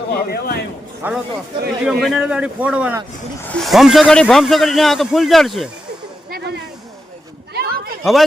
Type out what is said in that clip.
હાલો તો વીડિયો બને ગાડી ફોડવાના. ભમસકડી ભમસકડી ને આ તો ફૂલઝાડ છે. હવાઈ.